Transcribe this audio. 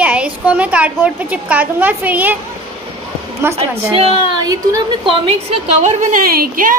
है, इसको मैं कार्डबोर्ड पे चिपका दूंगा, फिर ये मस्त बन जाएगा। अच्छा, ये तूने अपने कॉमिक्स का कवर बनाया है क्या?